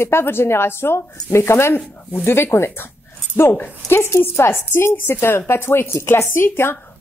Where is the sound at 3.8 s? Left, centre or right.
Left.